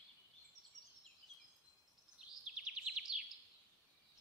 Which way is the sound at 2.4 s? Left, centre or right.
Centre.